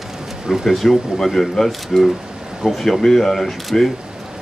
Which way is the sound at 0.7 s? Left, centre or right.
Centre.